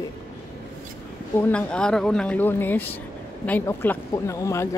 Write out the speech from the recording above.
Unang araw ng Lunes, 9 o'clock po ng umaga.